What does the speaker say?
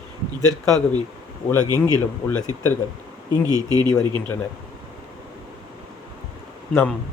இதற்காகவே உலகெங்கிலும் உள்ள சித்தர்கள் இங்கே தேடி வருகின்றனர். நம்.